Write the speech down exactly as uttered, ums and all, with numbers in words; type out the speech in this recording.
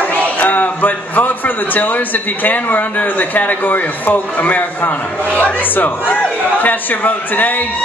Uh, but vote for the Tillers if you can. We're under the category of folk Americana. So, cast your vote today.